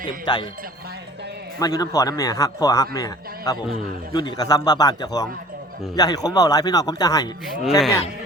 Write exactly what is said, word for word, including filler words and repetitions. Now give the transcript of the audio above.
เต็มใจ มาอยู่น้ำพ่อน้ำแม่ฮักพ่อฮักแม่ครับผม อืม อยู่นี่กับซ้ำบ้าบ้านเจ้าของ อืม อย่าให้ผมเว้าหลายพี่น้องผมจะให้แค่เนี้ย